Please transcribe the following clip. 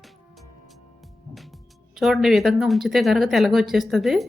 చూడండి, ఈ విధంగా ఉంచితే కనుక తెల్లగా వచ్చేస్తుంది.